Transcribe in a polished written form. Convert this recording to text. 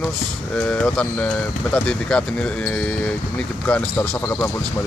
Όταν μετά ειδικά την νίκη που κάνει στην Δαρουσάφακα που ήταν πολύ σημαντική.